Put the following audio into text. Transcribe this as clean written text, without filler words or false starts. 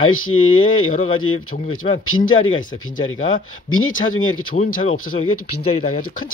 RC에 여러 가지 종류가 있지만 빈자리가 있어요. 빈자리가 미니차 중에 이렇게 좋은 차가 없어서 이게 좀 빈자리다. 아주 큰.